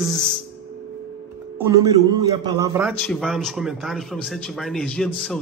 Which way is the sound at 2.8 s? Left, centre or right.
Centre.